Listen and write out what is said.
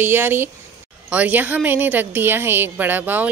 तैयारी। और यहाँ मैंने रख दिया है एक बड़ा बाउल।